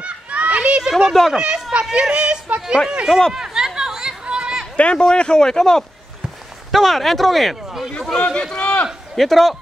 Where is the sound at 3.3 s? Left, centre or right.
Centre.